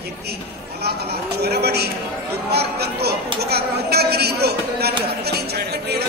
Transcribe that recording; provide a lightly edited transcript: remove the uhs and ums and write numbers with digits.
ఎక్కి అలా అలా చొరబడి దుర్మార్గంతో ఒక గుండాగిరితో దాన్ని అందరినీ చంపెట్టేయడానికి.